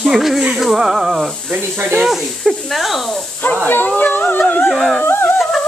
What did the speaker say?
Cute, wow. Brittany, start dancing. No. Why? Oh my God.